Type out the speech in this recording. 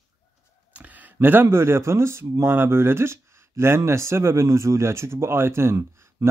Neden böyle yapınız? Mana böyledir. Lenne sebebe nüzûliha. Çünkü bu ayetin